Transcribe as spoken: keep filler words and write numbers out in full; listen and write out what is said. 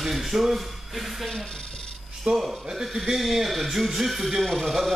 Что вы? Что? Это тебе не это, джиу-джитсу, где можно годами.